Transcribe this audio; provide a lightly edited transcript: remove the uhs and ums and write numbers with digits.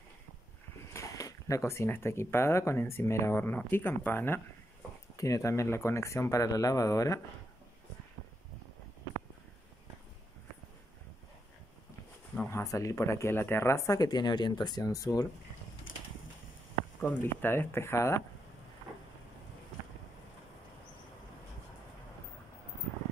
La cocina está equipada con encimera, horno y campana. Tiene también la conexión para la lavadora. Vamos a salir por aquí a la terraza, que tiene orientación sur, con vista despejada.